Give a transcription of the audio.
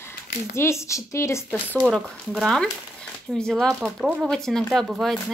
Здесь 440 грамм. Взяла попробовать. Иногда бывает,